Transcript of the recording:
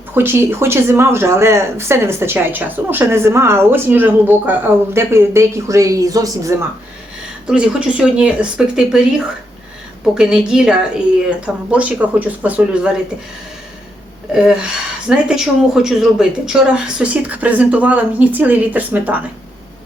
Хоч і зима вже, але все не вистачає часу. Ну, ще не зима, а осінь вже глибока, а в деяких вже і зовсім зима. Друзі, хочу сьогодні спекти пиріг, поки неділя, і там борщика хочу з квасолю зварити. Знаєте, чому хочу зробити? Вчора сусідка презентувала мені цілий літр сметани.